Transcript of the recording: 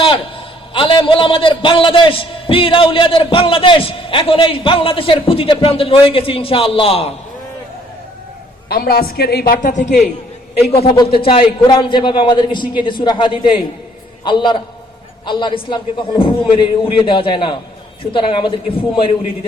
আলেম ওলামাদের বাংলাদেশ, পীর আউলিয়াদের বাংলাদেশ, এখন এই বাংলাদেশের প্রতিটা প্রান্তে রয়ে গেছে ইনশাআল্লাহ। আমরা আজকের এই বার্তা থেকে এই কথা বলতে চাই, কোরআন যেভাবে আমাদেরকে শিখিয়েছে সূরা হাদিদে, আল্লাহর ইসলামকে কখনো ফু মেরে উড়িয়ে দেওয়া যায় না। সুতরাং আমাদেরকে ফু মেরে উড়িয়ে দিতে।